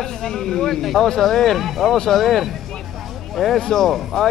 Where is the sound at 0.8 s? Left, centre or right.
Centre.